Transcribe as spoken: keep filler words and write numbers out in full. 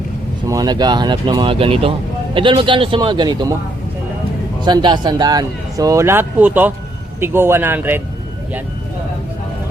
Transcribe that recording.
Sa mga naghahanap ng mga ganito. Idol, magkano sa mga ganito mo? Sanda, sandaan. So, lahat po to, tigo one hundred. Yan.